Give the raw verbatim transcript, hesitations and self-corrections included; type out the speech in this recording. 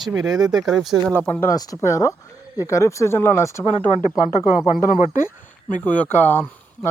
మీరు ఏదైతే ఖరీఫ్ సీజన్లో పంట నష్టపోయారో, ఈ ఖరీఫ్ సీజన్లో నష్టపోయినటువంటి పంటకు పంటను బట్టి మీకు ఈ యొక్క.